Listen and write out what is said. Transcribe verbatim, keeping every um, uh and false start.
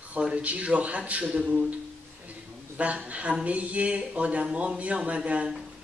خارجی راحت شده بود و همه آدما می آمدن.